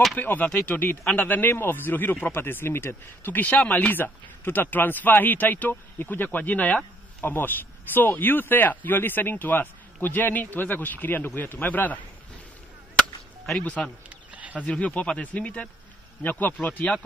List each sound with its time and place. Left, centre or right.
0.1 s speech: left
13.6 s speech: centre
14.0 s a sound: centre
14.6 s speech: centre